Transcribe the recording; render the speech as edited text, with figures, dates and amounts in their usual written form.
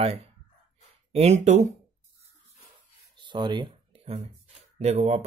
into, sorry देखो वापस।